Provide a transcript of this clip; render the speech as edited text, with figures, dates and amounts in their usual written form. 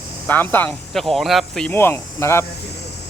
ตามสั่งเจ้าของนะครับ สีม่วงนะครับ